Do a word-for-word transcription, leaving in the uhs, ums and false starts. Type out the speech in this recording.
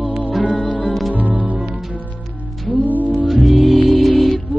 Urip.